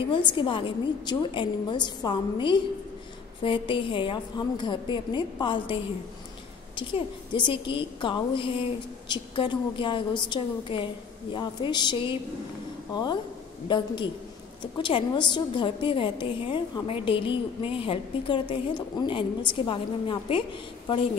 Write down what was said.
Animals के बारे में जो एनिमल्स फार्म में रहते हैं या हम घर पे अपने पालते हैं, ठीक है, जैसे कि काऊ है, चिकन हो गया, रोस्टर हो गया, या फिर शेप और डंकी। तो कुछ एनिमल्स जो घर पे रहते हैं, हमें डेली में हेल्प भी करते हैं, तो उन एनिमल्स के बारे में हम यहाँ पे पढ़ेंगे।